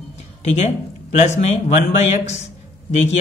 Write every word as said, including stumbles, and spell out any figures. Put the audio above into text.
ठीक है, प्लस में one by x. देखिए।